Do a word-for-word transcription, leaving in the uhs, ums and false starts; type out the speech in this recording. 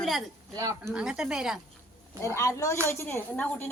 അങ്ങനത്തെ പേരാ. ആരല്ലോ ചോദിച്ചിന് എന്നാ കുട്ടീനെ.